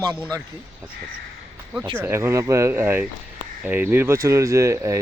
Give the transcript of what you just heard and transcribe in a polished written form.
মামুন আর কি। আচ্ছা আচ্ছা। বুঝছেন? আচ্ছা, এখন আপনার এই নির্বাচনের যে